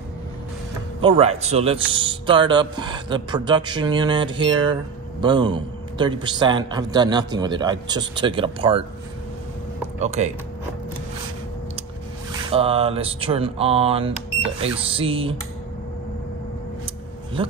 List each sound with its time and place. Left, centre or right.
1.0 s a man's voice: centre
9.9 s speech: right
12.3 s a man's voice: centre
17.4 s speech: centre